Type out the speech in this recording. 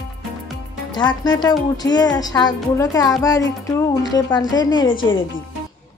ঢাকনাটা উঠিয়ে শাকগুলোকে আবার একটু উল্টে পাল্টে নেড়ে চেড়ে দিই।